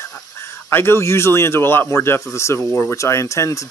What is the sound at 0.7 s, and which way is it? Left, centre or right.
Speech, left.